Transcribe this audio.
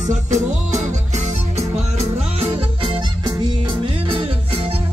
Satevó, Parral, Jiménez.